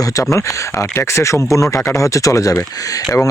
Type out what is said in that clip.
হচ্ছে আপনার ট্যাক্সের সম্পূর্ণ টাকাটা হচ্ছে চলে যাবে। এবং